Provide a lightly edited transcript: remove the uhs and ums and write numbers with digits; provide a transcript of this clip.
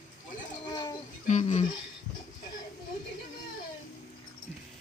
Mm.